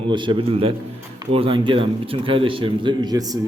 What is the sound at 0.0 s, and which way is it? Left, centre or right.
A man's voice, centre.